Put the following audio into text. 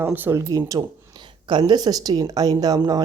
நாம் சொல்கின்றோம். கந்த சஷ்டியின் 5ஆம் நாள்.